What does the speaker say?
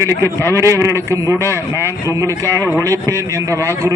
தவறியவர்களுக்கும் கூட நான் உங்களுக்காக உழைப்பேன் என்ற வாக்குறுதி.